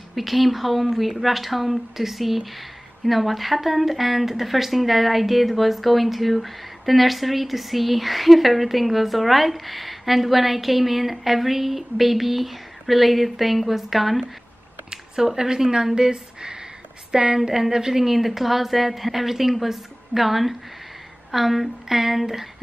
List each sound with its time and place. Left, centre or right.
0.1 s speech: centre
15.2 s a woman's voice: centre
18.0 s a woman's voice: centre